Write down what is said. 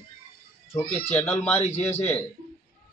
જોકે ચેનલ મારી જે છે.